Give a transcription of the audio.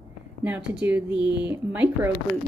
Now to do the micro gluten.